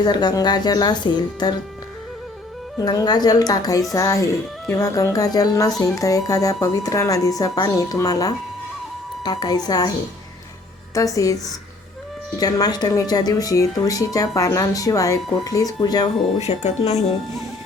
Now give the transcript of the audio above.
जर गंगाजल असेल तर गंगाजल टाकायचं आहे किंवा गंगाजल नसेल तर एखाद्या पवित्र नदीचं पाणी तुम्हाला टाकायचं आहे. तसेच जन्माष्टमीच्या दिवशी तुळशीच्या पानांशिवाय कुठलीच पूजा होऊ शकत नाही.